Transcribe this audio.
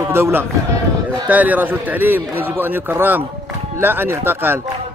دولة. بالتالي رجل التعليم يجب أن يكرم لا أن يعتقل.